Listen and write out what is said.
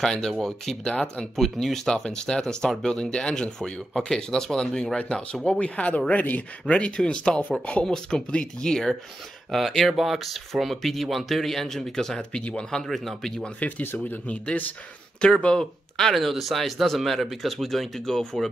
Kind of will keep that and put new stuff instead and start building the engine for you. Okay, so that's what I'm doing right now. So what we had already ready to install for almost complete year, airbox from a PD130 engine, because I had PD100, now PD150, so we don't need this. Turbo, I don't know the size, doesn't matter because we're going to go for a